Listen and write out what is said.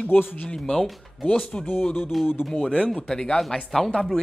Gosto de limão, gosto do morango, tá ligado? Mas tá um WM